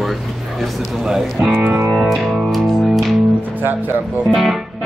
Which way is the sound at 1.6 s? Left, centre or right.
Right.